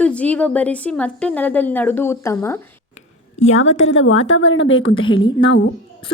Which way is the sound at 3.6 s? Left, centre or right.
Left.